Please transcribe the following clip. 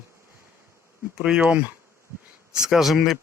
Прийом, скажімо, не.